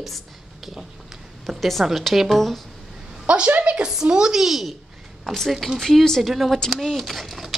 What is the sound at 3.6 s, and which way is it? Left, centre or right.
A woman's voice, right.